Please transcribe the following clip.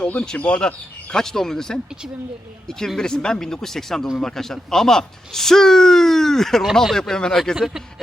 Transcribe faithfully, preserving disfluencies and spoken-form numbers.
Olduğun için bu arada kaç doğumluydun sen? iki bin birliyim. iki bin birlisin. Ben bin dokuz yüz seksen doğumluyum arkadaşlar. Ama sü Ronaldo yapıyorum hemen herkese.